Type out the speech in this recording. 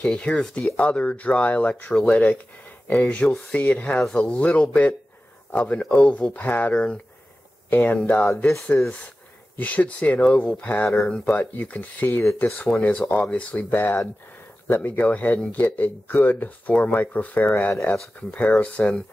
Okay, here's the other dry electrolytic, and as you'll see, it has a little bit of an oval pattern, and this is, you should see an oval pattern, but you can see that this one is obviously bad. Let me go ahead and get a good 4 microfarad as a comparison.